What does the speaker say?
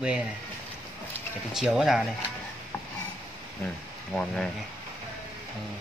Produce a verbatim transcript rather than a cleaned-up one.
Bê này. Để tôi chiếu ra này. Ừ, ngon này. Ừ.